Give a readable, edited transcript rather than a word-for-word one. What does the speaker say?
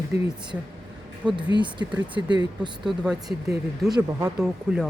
Дивіться, по 239, по 129, дуже багато окулярів.